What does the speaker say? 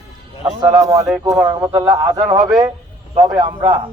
আসসালামু আলাইকুম রহমতুল্লাহ। আজান হবে, তবে আমরা।